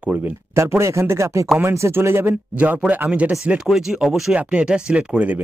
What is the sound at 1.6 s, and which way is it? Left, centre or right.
Speech, right.